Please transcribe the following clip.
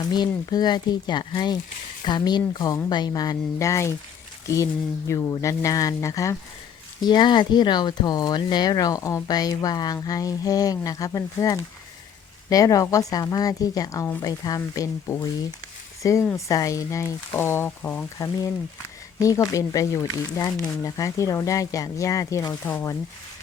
มิ้นเพื่อที่จะให้ขมิ้นของใบมันได้กินอยู่นานๆนะคะ หญ้าที่เราถอนแล้วเราเอาไปวางให้แห้งนะคะเพื่อนๆ แล้วเราก็สามารถที่จะเอาไปทำเป็นปุ๋ย ซึ่งใส่ในกอของขมิ้น นี่ก็เป็นประโยชน์อีกด้านหนึ่งนะคะ ที่เราได้จากหญ้าที่เราถอน